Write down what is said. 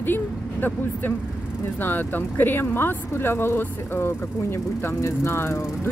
Допустим, не знаю, там крем, маску для волос, какую-нибудь там, не знаю,